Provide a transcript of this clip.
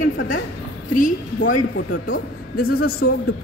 For the 3 boiled potato, this is a soaked.